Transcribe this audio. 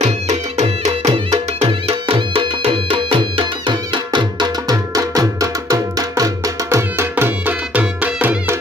(no speech)